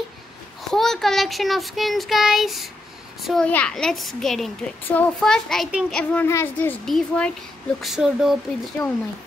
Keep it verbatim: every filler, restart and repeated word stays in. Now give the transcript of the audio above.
Whole collection of skins, guys. So yeah, let's get into it. So first, I think everyone has this default. Looks so dope. It's, oh my.